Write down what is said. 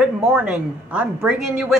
Good morning. I'm bringing you with